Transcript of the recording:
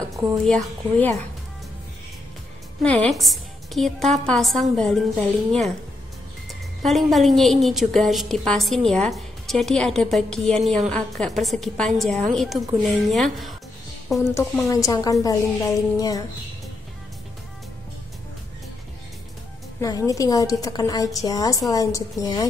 Goyah-goyah. Next, kita pasang baling-balingnya. Baling-balingnya ini juga harus dipasin ya. Jadi ada bagian yang agak persegi panjang, itu gunanya untuk mengencangkan baling-balingnya. Nah, ini tinggal ditekan aja. Selanjutnya